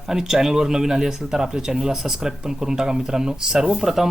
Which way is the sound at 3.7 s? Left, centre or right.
Centre.